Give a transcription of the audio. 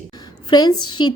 Friends, শীত।